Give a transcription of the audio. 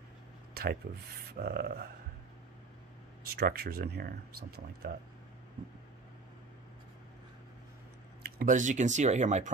type of structures in here, something like that. But as you can see right here, my